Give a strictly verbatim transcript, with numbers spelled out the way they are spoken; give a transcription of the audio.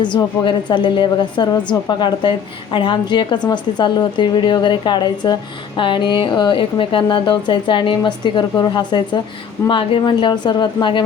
झोप वगैरे चाललेली आहे बघा, सर्व झोपा काढतायत आणि आमची एकच मस्ती चालू होती, व्हिडिओ वगैरे काढायचं आणि अ, एकमेकांना डवचायचं आणि मस्ती करू करू हसायचं. मागे म्हणल्यावर सर्वात मागे.